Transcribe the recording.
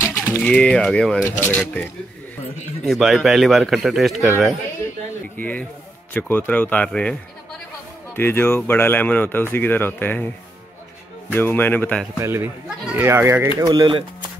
ये आ गए हमारे सारे खट्टे। ये भाई पहली बार खट्टा टेस्ट कर रहा है। देखिए चकोतरा उतार रहे हैं। तो ये जो बड़ा लेमन होता है उसी की तरह होता है, जो मैंने बताया था पहले भी। ये आगे आगे क्या ओले ओले।